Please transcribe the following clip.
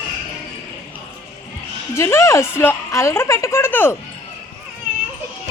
June slow, అల్లరి పెట్టకూడదు.